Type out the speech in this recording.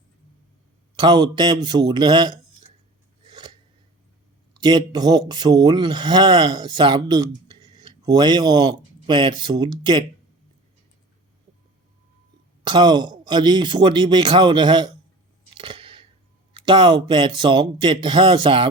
เข้าแต้มศูนย์นะฮะ 760531หวยออก807เข้า อันนี้ส่วนนี้ไม่เข้านะฮะ 982753